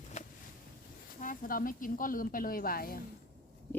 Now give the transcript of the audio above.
ถ้าสะเดาไม่กินก็ลืมไปเลยหวายอะ